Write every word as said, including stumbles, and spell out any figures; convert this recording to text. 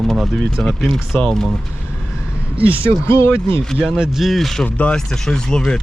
Дивіться, на Pink Salmon. І сьогодні я надіюсь, що вдасться щось зловити.